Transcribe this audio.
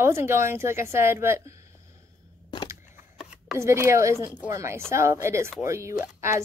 I wasn't going to, like I said, but this video isn't for myself. It is for you as